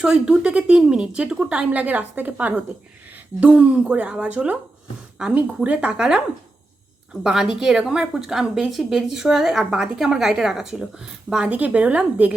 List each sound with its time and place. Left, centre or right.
0.0 s speech: centre; by 4.5 s right
5.2 s a woman's voice: centre
11.4 s speech: right